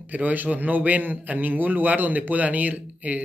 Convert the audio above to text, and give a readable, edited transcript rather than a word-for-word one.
Pero ellos no ven a ningún lugar donde puedan ir.